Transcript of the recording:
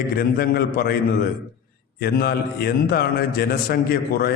ഗ്രന്ഥങ്ങൾ പറയുന്നത്. എന്നാൽ എന്താണ് ജനസംഖ്യ?